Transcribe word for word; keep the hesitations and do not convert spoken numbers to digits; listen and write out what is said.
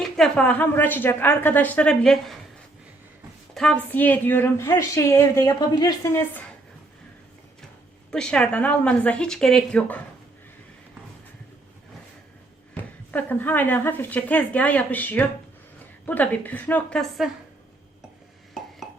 İlk defa hamur açacak arkadaşlara bile tavsiye ediyorum. Her şeyi evde yapabilirsiniz. Dışarıdan almanıza hiç gerek yok. Bakın hala hafifçe tezgaha yapışıyor. Bu da bir püf noktası.